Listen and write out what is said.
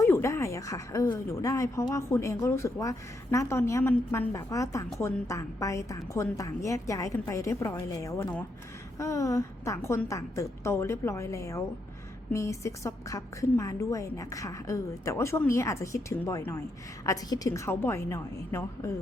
อยู่ได้อะค่ะ เออ อยู่ได้ เพราะว่าคุณเองก็รู้สึกว่า ณ ตอนนี้มันแบบว่าต่างคนต่างไป ต่างคนต่างแยกย้ายกันไปเรียบร้อยแล้วอะเนาะ เออ ต่างคนต่างเติบโตเรียบร้อยแล้ว มี Six of Cups ขึ้นมาด้วยนะคะ เออ แต่ว่าช่วงนี้อาจจะคิดถึงบ่อยหน่อย อาจจะคิดถึงเขาบ่อยหน่อยเนาะ เออ